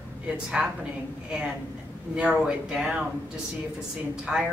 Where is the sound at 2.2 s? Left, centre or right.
Centre.